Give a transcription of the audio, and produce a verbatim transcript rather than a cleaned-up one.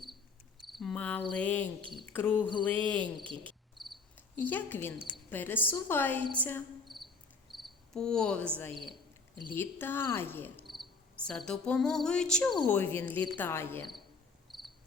Маленький, кругленький. Як він пересувається? Повзає, літає. За допомогою чого він літає?